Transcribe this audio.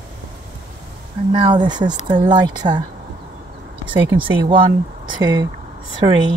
And now this is the lighter. So you can see 1, 2, 3.